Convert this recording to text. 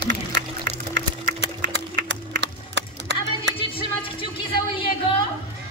A będziecie trzymać kciuki za Williego?